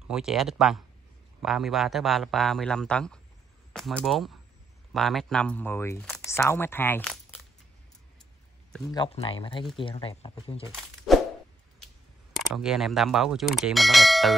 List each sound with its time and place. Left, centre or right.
0.1 s speech: centre
8.9 s speech: centre
10.7 s a sound: centre
12.4 s speech: centre